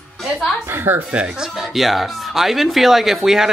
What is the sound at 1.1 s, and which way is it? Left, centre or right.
Speech, centre.